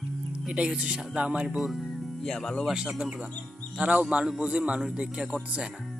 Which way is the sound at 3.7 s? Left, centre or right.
Right.